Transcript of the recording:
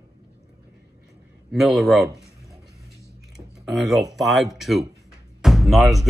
Middle of the road. I'm going to go 5-2. Not as good.